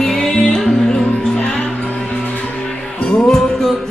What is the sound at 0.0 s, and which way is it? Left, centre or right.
Music, centre.